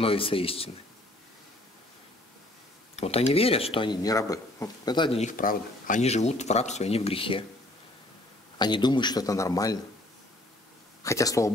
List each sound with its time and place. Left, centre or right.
0.0 s speech: centre
3.0 s speech: centre
8.5 s speech: centre
11.0 s speech: centre